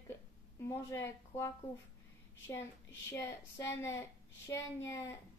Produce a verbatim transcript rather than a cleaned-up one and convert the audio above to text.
Morze Kłaków, Sien, sie, Sene, Sienie.